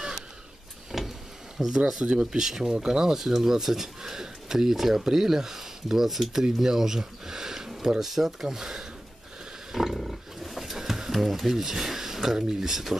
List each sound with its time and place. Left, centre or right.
0.9 s power windows: centre
1.6 s speech: centre
2.0 s speech: right
2.3 s speech: centre
6.0 s speech: centre
6.6 s speech: centre
9.7 s pig: centre
9.9 s roaring cats: centre